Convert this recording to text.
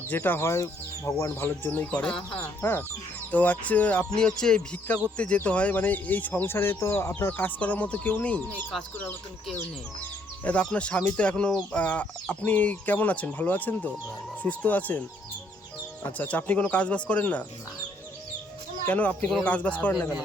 যেটা হয় ভগবান ভালোর জন্যই করে। হ্যাঁ। হ্যাঁ, তো আচ্ছা, আপনি হচ্ছে ভিক্ষা করতে যেতে হয়, মানে এই সংসারে তো আপনার কাজ করার মতো কেউ নেই? নেই, কাজ করার মতন কেউ নেই। তো আপনার স্বামী তো এখনো, আপনি কেমন আছেন? ভালো আছেন তো? সুস্থ আছেন? আচ্ছা আচ্ছা, আপনি কোনো কাজ বাজ করেন না? কেন আপনি কোনো কাজ বাজ করেন না কেন?